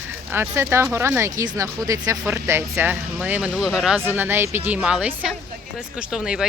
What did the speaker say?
А це та гора, на якій знаходиться фортеця. Ми минулого разу на неї підіймалися. Безкоштовний.